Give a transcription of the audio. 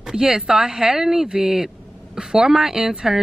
Yeah, so I had an event for my intern.